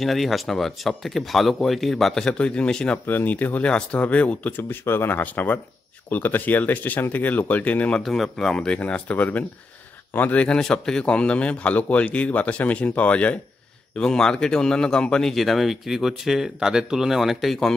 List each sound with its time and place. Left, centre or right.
0.0 s speech: centre
2.3 s speech: left
3.1 s speech: left
3.3 s speech: left
3.6 s speech: left
4.6 s speech: left
5.1 s speech: left
6.0 s speech: left
8.5 s speech: left
10.6 s speech: centre; by 13.4 s left
13.9 s speech: centre
15.3 s speech: centre